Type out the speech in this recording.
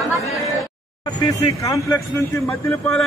RTC complex నుంచి మద్దిలపాలెం.